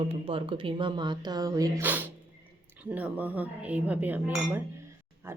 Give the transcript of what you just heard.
বর্গভীমা মাতা হয়ে নমঃ। এইভাবে আমি আমার। আর।